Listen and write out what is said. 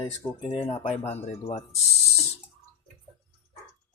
Rice cooker na 500 watts.